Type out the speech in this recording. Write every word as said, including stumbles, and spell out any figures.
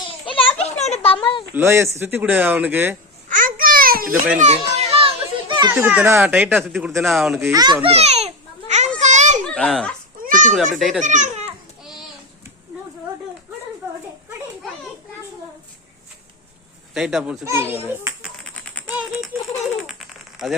Lowers சுத்தி கொடு அவனுக்கு. இந்த பையனுக்கு சுத்தி கொடுத்தேன்னா, டைட்டா சுத்தி கொடுத்தேன்னா அவனுக்கு ஈஸியா வந்துடும். ஆ, சுத்தி கொடு, அப்படியே டைட்டா சுத்தி கொடு. டைட்டா போட்டு சுத்தி கொடு. அது.